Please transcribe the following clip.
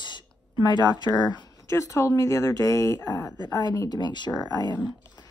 My doctor just told me the other day that I need to make sure I am